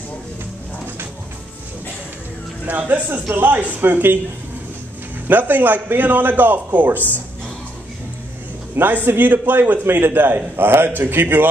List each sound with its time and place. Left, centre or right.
2.6 s a man's voice: right
3.8 s a man's voice: right
5.3 s a man's voice: right
8.7 s a man's voice: right